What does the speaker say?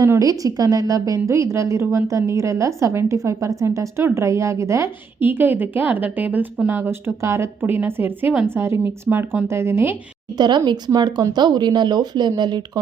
ನೋಡಿ, ಚಿಕನ್ ಎಲ್ಲ ಬೆಂದು ಇದರಲ್ಲಿರುವಂಥ ನೀರೆಲ್ಲ 75% ಅಷ್ಟು ಡ್ರೈ ಆಗಿದೆ. ಈಗ ಇದಕ್ಕೆ ಅರ್ಧ ಟೇಬಲ್ ಸ್ಪೂನ್ ಆಗೋಷ್ಟು ಖಾರದ ಪುಡಿನ ಸೇರಿಸಿ ಒಂದು ಸಾರಿ ಮಿಕ್ಸ್ ಮಾಡ್ಕೊತಾ ಇದ್ದೀನಿ. ಈ ಥರ ಮಿಕ್ಸ್ ಮಾಡ್ಕೊತ ಉರಿನ ಲೋ ಫ್ಲೇಮ್ನಲ್ಲಿ ಇಟ್ಕೊಂಡು.